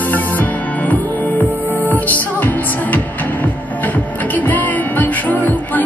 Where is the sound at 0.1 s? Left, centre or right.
Left.